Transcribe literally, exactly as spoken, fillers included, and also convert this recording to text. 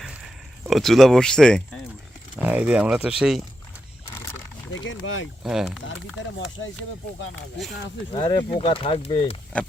ও চুলা বসছে। আরে আমরা তো সেই দেখেন ভাই, হ্যাঁ, তার ভিতরে মশলা হিসেবে পোকা না। আরে পোকা থাকবে।